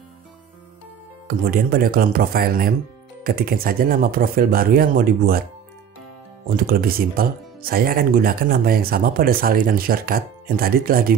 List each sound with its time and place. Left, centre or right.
1.2 s speech: right
6.5 s speech: right